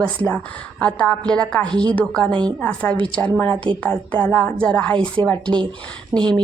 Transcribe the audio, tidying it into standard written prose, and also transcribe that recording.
बसला. आता आपल्याला काहीही धोका नाही असा विचार मनात येताच त्याला जरा हायसे वाटले. नेहमी.